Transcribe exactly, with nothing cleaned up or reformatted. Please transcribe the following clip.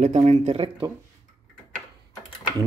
Completamente recto. Y